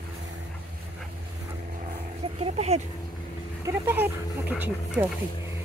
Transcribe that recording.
Get up ahead. Get up ahead. Look at you, filthy.